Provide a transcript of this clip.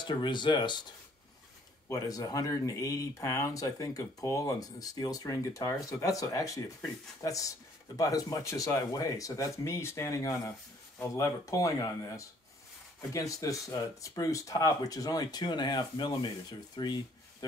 To resist what is 180 pounds, I think, of pull on a steel string guitar. So that's actually that's about as much as I weigh. So that's me standing on a lever, pulling on this against this spruce top, which is only 2.5 millimeters or 3